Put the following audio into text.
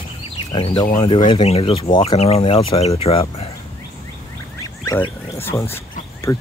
I mean, don't want to do anything. They're just walking around the outside of the trap. But this one's